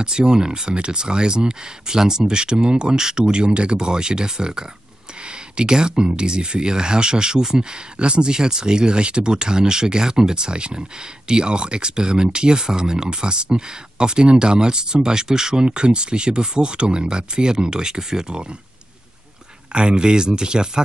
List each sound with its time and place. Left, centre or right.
0.0 s speech: right
19.7 s speech: right